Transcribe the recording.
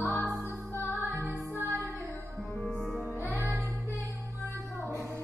Lost the fine inside of you. Is there anything worth holding?